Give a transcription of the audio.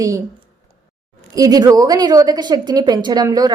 ఇది రోగనిరోధక శక్తిని పెంచడంలో.